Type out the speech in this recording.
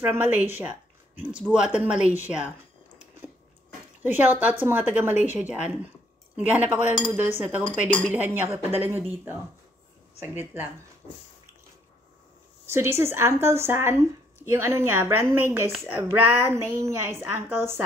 From Malaysia. It's Buatan, Malaysia. So, shout out sa mga taga Malaysia dyan. Naghahanap ako ng noodles na ito. Kung pwede bilhan niya ako, ipadala nyo dito. Saglit lang. So, this is Uncle San. Yung ano niya, brand name niya is Uncle San.